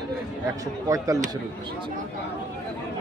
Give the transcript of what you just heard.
145-এর উপর এসেছে।